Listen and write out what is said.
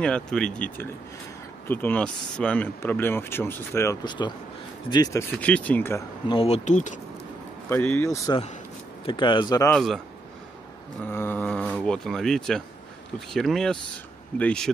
От вредителей. Тут у нас с вами проблема в чем состояла? То, что здесь-то все чистенько, но вот тут появился такая зараза. Вот она, видите, тут хермес, да еще.